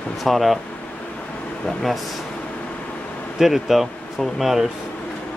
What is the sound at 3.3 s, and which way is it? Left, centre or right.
Speech, centre.